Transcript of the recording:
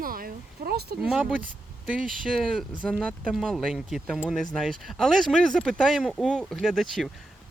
Знаю. Просто не Мабуть, ти ще занадто маленький, тому не знаєш. Але ж ми запитаємо у глядачів.